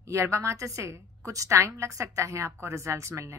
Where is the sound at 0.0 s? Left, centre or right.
Right.